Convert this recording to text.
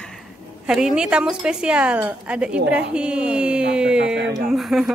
Hari ini tamu spesial, ada Ibrahim.